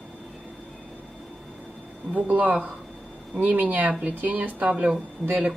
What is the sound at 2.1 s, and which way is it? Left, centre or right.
Speech, right.